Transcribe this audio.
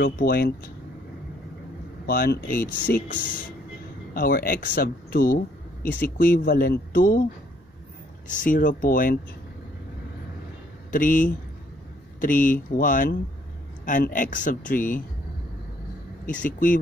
0.186. Our x sub 2 is equivalent to 0.331, and x sub 3 is equivalent